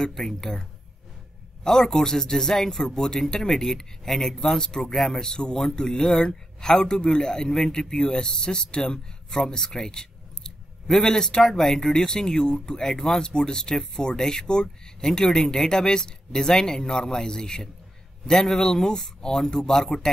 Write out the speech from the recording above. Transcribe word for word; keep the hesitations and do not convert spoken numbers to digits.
Printer. Our course is designed for both intermediate and advanced programmers who want to learn how to build an inventory P O S system from scratch. We will start by introducing you to advanced Bootstrap four dashboard, including database design and normalization. Then we will move on to barcode